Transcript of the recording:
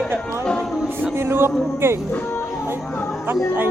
พี่รู้ว่าพูดเก่ง ตั้งใจ